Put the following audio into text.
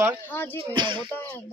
हाँ जी भैया, होता है।